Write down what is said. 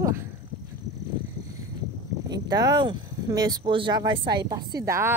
Então, meu esposo já vai sair para a cidade.